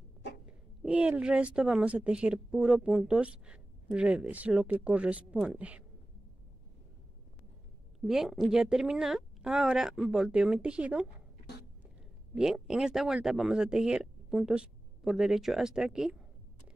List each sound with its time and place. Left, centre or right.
0.5 s a woman's voice: centre
8.1 s a woman's voice: centre
12.4 s a woman's voice: centre